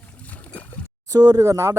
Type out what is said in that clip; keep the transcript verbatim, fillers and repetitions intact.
సూర్యుగా నాట.